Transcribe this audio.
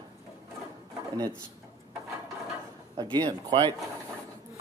And it's, again, quite